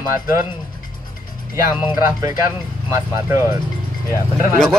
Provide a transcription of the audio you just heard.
Madon yang mengkerabekkan Mas Madon. Ya, bener Mas. Ya.